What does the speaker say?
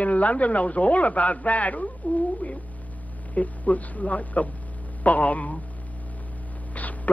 In London knows all about that. Ooh, it was like a bomb.